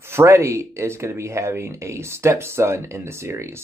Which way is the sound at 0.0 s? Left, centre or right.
Right.